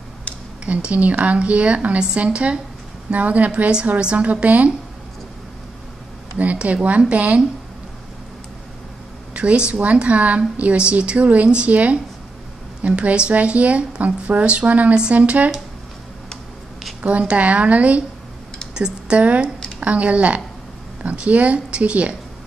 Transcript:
Continue on here on the center. Now we're going to press horizontal band. We're going to take one band, twist one time, you will see two rings here, and press right here from first one on the center, going diagonally to third on your left, from here to here.